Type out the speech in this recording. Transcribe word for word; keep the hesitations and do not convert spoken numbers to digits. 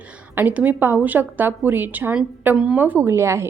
आणि तुम्ही पाहू शकता पुरी छान टम्म फुगली आहे.